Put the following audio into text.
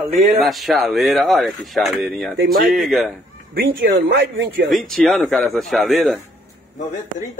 Na chaleira, olha que chaleirinha Tem antiga. Mais de 20 anos, mais de 20 anos. 20 anos, cara, essa chaleira. 90, 30.